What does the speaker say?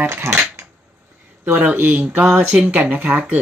ค่ะ ตัวเราเองก็เช่นกันนะคะเกิด